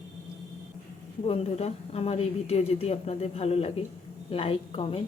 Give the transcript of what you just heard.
বন্ধুরা, আমার এই ভিডিও যদি আপনাদের ভালো লাগে, লাইক, কমেন্ট।